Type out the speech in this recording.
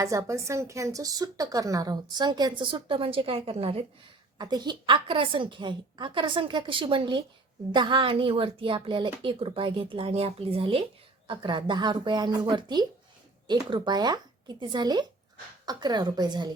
आज आपण संख्यांचं सुट्ट करणार आहोत. संख्यांचं सुट्ट म्हणजे काय करणार आहेत? आता ही 11 संख्या आहे. 11 संख्या कशी बनली? 10 आणि वरती आपल्याला 1 रुपया घेतला आणि आपली झाले 11. 10 रुपये आणि वरती 1 रुपया किती झाले? 11 रुपये झाले.